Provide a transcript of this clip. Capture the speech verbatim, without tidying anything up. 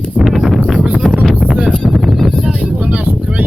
Ми зробимо все, щоб нашу країну.